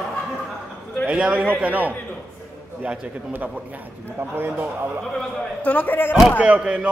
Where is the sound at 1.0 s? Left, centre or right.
Centre.